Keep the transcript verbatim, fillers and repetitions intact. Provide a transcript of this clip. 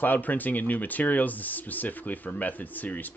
Cloud printing and new materials. This is specifically for Method Series.